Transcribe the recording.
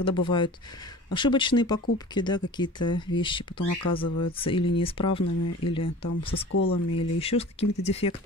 Иногда бывают ошибочные покупки, да, какие-то вещи потом оказываются или неисправными, или там со сколами, или еще с какими-то дефектами.